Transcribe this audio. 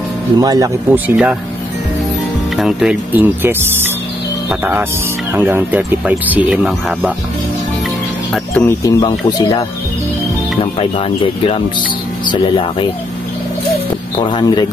Lumalaki po sila ng 12 inches pataas hanggang 35 cm ang haba. At tumitimbang po sila ng 500 grams sa lalaki, 400.